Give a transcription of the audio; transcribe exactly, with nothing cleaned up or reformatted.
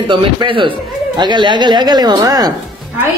Mil pesos. Hágale, hágale, hágale, mamá. Ay.